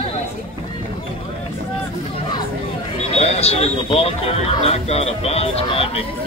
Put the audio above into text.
Lassie, the ball carrier, knocked out of bounds by